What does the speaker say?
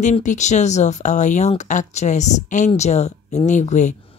Pictures of our young actress Angel Unigwe.